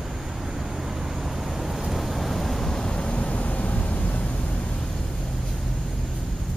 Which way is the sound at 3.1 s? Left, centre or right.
Left.